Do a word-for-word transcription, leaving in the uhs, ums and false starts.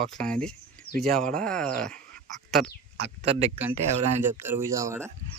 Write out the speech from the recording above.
Box అనేది Vijayawada Akhtar Akhtar deck అంటే ఎవరైనా చెప్తారు విజయవాడ.